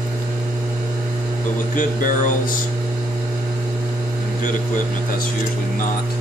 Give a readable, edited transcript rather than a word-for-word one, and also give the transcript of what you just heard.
But with good barrels and good equipment, that's usually not